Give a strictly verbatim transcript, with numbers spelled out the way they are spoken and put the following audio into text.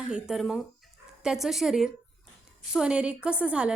नाही तर मग त्याचं शरीर सोनेरी कसं झालं?